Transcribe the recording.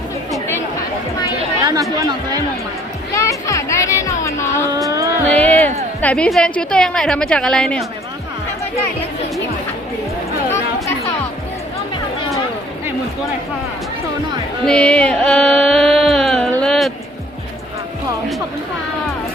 ตื่นเต้นค่ะ แล้วน้องคิดว่าน้องจะได้มงไหม ได้ค่ะ ได้แน่นอนเนาะ นี่ไหน present ชุดตัวเองหน่อยทำมาจากอะไรเนี่ย ไหนบ้างคะ ทำมาจากหนังสือพิมพ์ค่ะ ก็กระสอบก็ไม่ทำ ไหนหมุนตัวหน่อยค่ะ โชว์หน่อย นี่เออ เลิศ ขอบคุณค่ะ